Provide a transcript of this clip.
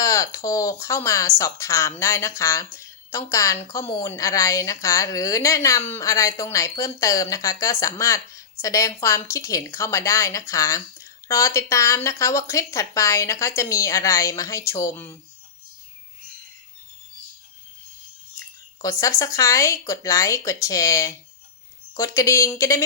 โทรเข้ามาสอบถามได้นะคะ ต้องการข้อมูลอะไรนะคะ หรือแนะนำอะไรตรงไหนเพิ่มเติมนะคะ ก็สามารถแสดงความคิดเห็นเข้ามาได้นะคะ รอติดตามนะคะว่าคลิปถัดไปนะคะจะมีอะไรมาให้ชม กด Subscribe กดไลค์ กดแชร์ กดกระดิ่งจะได้ไม่